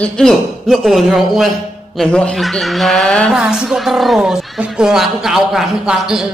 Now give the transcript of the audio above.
Iki lho, lu ora wes besok iki nah. Operasi kok terus. Wis ora aku tau operasi plastik.